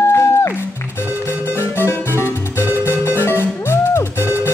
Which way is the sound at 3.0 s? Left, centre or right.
Left.